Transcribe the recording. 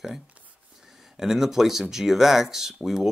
Okay? And in the place of g of x, we will